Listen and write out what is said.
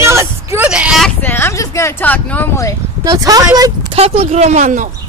You know what? Screw the accent. I'm just going to talk normally. No, talk like Romano.